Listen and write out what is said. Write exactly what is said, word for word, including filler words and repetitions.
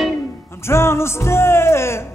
I'm trying to stand.